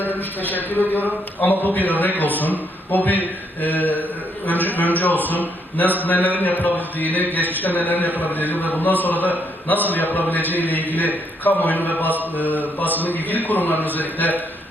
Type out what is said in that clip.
Teşekkür ediyorum. Ama bu bir örnek olsun, bu bir öncü olsun. Nelerin yapılabildiğini, geçmişte nelerin yapılabildiğini ve bundan sonra da nasıl yapılabileceği ile ilgili kamuoyunu ve basını, ilgili kurumların özellikle.